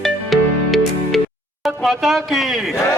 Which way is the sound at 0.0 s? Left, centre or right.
Centre.